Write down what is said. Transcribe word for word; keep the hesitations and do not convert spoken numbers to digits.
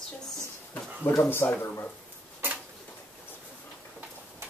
Just Look on the side of the remote.